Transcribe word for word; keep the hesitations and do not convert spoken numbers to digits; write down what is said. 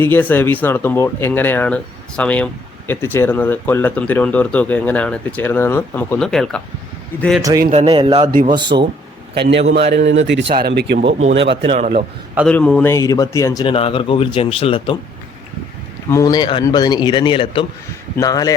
തിരികെ സർവീസ് നടത്തുമ്പോൾ എങ്ങനെയാണ് സമയം എത്തിച്ചേരുന്നത്, കൊല്ലത്തും തിരുവനന്തപുരത്തും ഒക്കെ എങ്ങനെയാണ് എത്തിച്ചേരുന്നതെന്ന് നമുക്കൊന്ന് കേൾക്കാം. ഇതേ ട്രെയിൻ തന്നെ എല്ലാ ദിവസവും കന്യാകുമാരിയിൽ നിന്ന് തിരിച്ചാരംഭിക്കുമ്പോൾ മൂന്ന് പത്തിനാണല്ലോ, അതൊരു മൂന്ന് ഇരുപത്തി അഞ്ചിന് നാഗർകോവിൽ ജംഗ്ഷനിലെത്തും, മൂന്ന് അൻപതിന് ഇരണിയലെത്തും, നാല്.